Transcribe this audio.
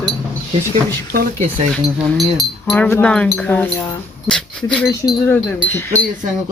Keşke bir şıkkalık yeseydiniz onun yerine. Harbiden kız. Ya. Bir de 500 lira ödemiş. Şıpra yeseniz.